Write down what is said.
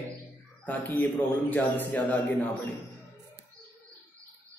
ताकि ये प्रॉब्लम ज़्यादा से ज़्यादा आगे ना बढ़े।